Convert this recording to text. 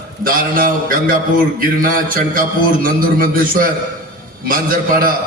Darna, Gangapur, Girna, Chankapur, Nandur Madhmeshwar, Manjarpada.